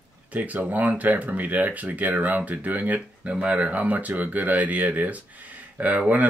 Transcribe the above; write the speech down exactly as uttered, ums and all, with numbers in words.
It takes a long time for me to actually get around to doing it, no matter how much of a good idea it is. Uh, one of